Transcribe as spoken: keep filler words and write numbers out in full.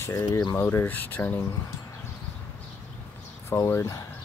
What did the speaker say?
Sure your motor's turning forward.